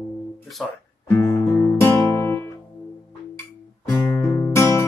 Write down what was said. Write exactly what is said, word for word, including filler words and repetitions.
Sorry.